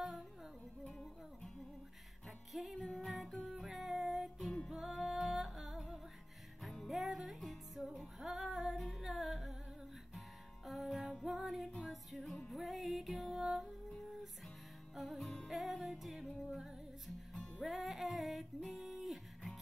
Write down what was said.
I came in like a wrecking ball. I never hit so hard in love. All I wanted was to break your walls. All you ever did was wreck me. I